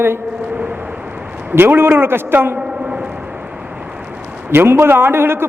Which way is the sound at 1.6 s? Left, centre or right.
Right.